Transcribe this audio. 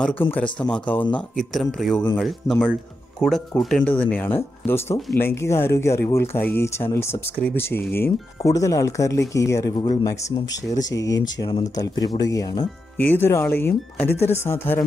ആർക്കും കരസ്ഥമാക്കാവുന്ന ഇത്തരം പ്രയോഗങ്ങൾ നമ്മൾ കൂടെ കൂട്ടേണ്ടത് തന്നെയാണ്. ദോസ്തോ, ലൈംഗിക ആരോഗ്യ അറിവുകൾക്കായി ഈ ചാനൽ സബ്സ്ക്രൈബ് ചെയ്യുകയും കൂടുതൽ ആൾക്കാരിലേക്ക് ഈ അറിവുകൾ മാക്സിമം ഷെയർ ചെയ്യുകയും ചെയ്യണമെന്ന് താല്പര്യപ്പെടുകയാണ്. ഏതൊരാളെയും അനിതര സാധാരണ.